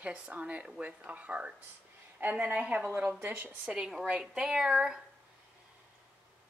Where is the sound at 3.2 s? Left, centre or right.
Right.